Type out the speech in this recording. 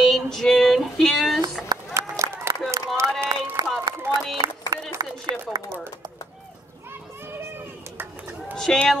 June Hughes, cum laude, top 20 Citizenship Award. Shan.